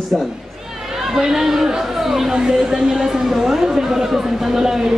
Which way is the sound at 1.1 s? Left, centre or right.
Centre.